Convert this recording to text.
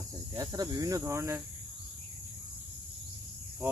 এছাড়া বিভিন্ন ধরনের।